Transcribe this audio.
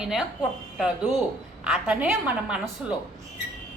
కొట్టదు. అతనే మన మనసులో.